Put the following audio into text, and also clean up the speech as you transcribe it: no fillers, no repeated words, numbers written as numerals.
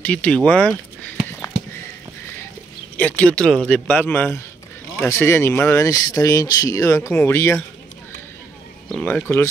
Tito igual. Y aquí otro de Batman, la serie animada, vean, ese está bien chido, vean cómo brilla. Nomás el color.